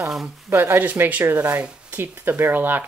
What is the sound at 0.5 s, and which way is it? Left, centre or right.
Speech, right.